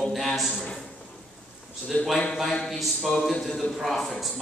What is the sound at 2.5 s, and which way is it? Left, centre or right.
A man's voice, centre.